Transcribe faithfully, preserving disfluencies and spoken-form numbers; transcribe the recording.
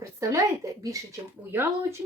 Представляєте, більше, ніж у яловичині.